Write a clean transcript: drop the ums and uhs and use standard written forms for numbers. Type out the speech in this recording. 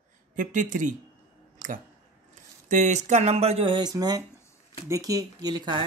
53 का। तो इसका नंबर जो है इसमें देखिए ये लिखा है।